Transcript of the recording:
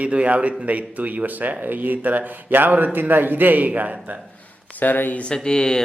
ಇದು ಯಾವ ರೀತಿಯಿಂದ ಇತ್ತು ಈ ವರ್ಷ, ಈ ಥರ ಯಾವ ರೀತಿಯಿಂದ ಇದೆ ಈಗ ಅಂತ? ಸರ್, ಈ ಸತಿ.